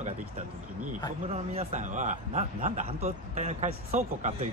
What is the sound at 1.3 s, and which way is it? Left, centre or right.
A man's voice, centre.